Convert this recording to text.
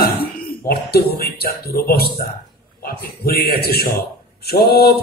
মর্তভূমির যা দুরবস্থা, পাপে ভরে গেছে সব, সব।